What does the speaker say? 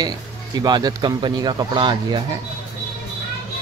इबादत कंपनी का कपड़ा आ गया है।